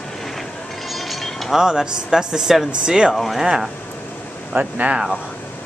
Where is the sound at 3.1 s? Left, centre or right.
Centre.